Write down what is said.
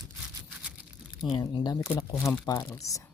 Ayan, ang dami ko nakuhang paros.